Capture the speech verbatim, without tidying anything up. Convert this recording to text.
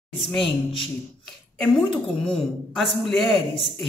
Infelizmente, é muito comum as mulheres